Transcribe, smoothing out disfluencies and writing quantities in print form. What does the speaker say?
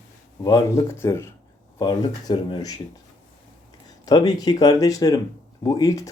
Varlıktır, varlıktır mürşid. Tabii ki kardeşlerim, bu ilk